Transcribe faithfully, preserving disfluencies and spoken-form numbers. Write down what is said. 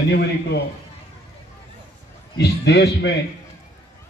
जनवरी को इस देश में।